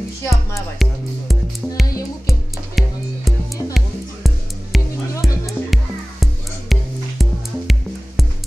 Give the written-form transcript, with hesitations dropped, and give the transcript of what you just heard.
Bir şey yapmaya başladım böyle. Ha, yamuk yamuk gitmeye başladı. Yemez. Bütün gün duramaz.